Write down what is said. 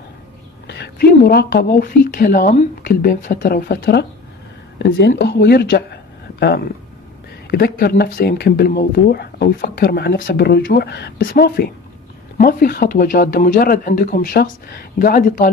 في مراقبة وفي كلام كل بين فترة وفترة، زين، هو يرجع يذكر نفسه يمكن بالموضوع أو يفكر مع نفسه بالرجوع، بس ما في خطوة جادة. مجرد عندكم شخص قاعد يطالع.